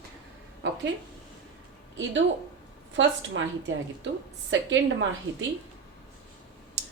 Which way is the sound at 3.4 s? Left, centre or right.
Right.